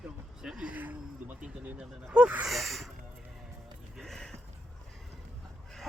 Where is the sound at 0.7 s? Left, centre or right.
Right.